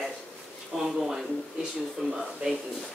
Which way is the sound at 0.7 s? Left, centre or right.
Centre.